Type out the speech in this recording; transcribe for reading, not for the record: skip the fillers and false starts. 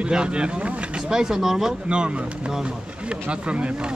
Spice or normal? Normal. Normal. Not from Nepal.